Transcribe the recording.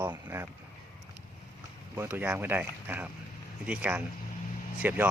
องนะครับ เบิ่งตัวอย่างก็ได้นะครับ วิธีการ เสียบยอด